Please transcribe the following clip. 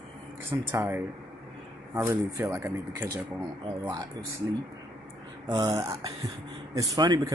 Because I'm tired. I really feel like I need to catch up on a lot of sleep. It's funny because